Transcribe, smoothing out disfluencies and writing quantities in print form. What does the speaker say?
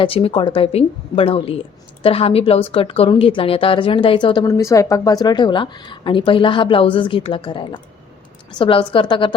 त्याची मी cod piping बनवली आहे. तर हा मी ब्लाऊज कट करून घेतला आणि आता अर्जंट द्यायचा होता म्हणून मी स्वयंपाक बाजूला ठेवला आणि पहिला हा ब्लाऊजच घेतला करायला. असं ब्लाऊज करता करता.